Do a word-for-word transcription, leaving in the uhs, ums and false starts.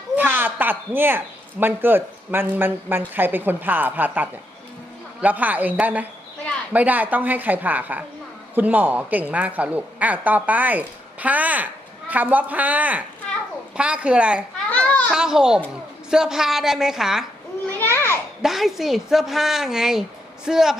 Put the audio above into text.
ผ่าตัดเนี่ยมันเกิดมันมันมันใครเป็นคนผ่าผ่าตัดเนี่ย แล้วผ่าเองได้ไหม ไม่ได้ ไม่ได้ต้องให้ใครผ่าคะคุณหมอเก่งมากค่ะลูกอ่ะต่อไป ผ้าคำว่าผ้า ผ้าห่ม ผ้าคืออะไร ผ้าห่ม เสื้อผ้าได้ไหมคะ ไม่ได้ ได้สิเสื้อผ้าไง เสื้อ